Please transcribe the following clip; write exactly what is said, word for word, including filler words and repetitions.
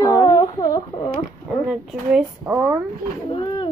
On and a dress on.